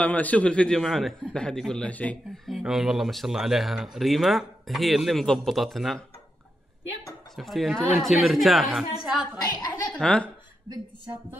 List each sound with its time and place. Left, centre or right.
0.0 s a man's voice: centre
1.9 s a man's voice: centre
2.3 s speech: centre
7.3 s speech: centre
10.0 s a man's voice: centre